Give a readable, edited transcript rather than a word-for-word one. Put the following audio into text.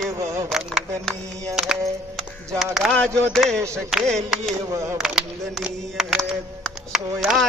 वह वंदनीय है, जागा जो देश के लिए वह वंदनीय है, सोया।